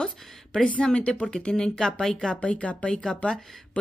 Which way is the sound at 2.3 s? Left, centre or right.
Left.